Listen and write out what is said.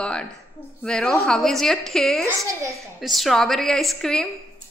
God. Vero, how is your taste? With strawberry ice cream?